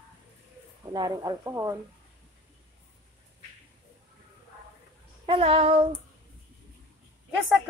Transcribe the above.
Wala ring alcohol. Hello! Just a